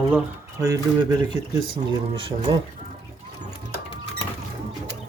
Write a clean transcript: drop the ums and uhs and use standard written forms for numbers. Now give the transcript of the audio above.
Allah hayırlı ve bereketli etsin diyelim inşallah.